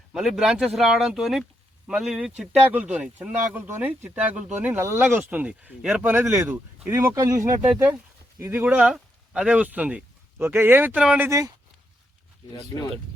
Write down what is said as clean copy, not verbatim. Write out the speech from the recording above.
మళ్ళీ బ్రాంచెస్ రావడంతో మళ్ళీ ఇది చిట్టాకులతోని, చిన్న ఆకులతోని చిట్టాకులతోని నల్లగా వస్తుంది, ఎరుపు అనేది లేదు. ఇది మొక్కను చూసినట్టయితే ఇది కూడా అదే వస్తుంది. ఓకే, ఏ విత్తనం అండి ఇది?